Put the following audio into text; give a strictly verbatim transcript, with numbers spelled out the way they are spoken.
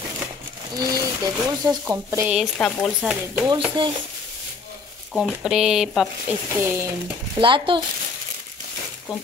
Y de dulces compré esta bolsa de dulces. Compré este, platos.